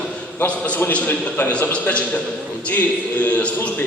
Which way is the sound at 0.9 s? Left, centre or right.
Left.